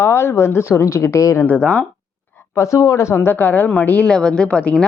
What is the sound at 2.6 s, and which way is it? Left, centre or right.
Speech, left.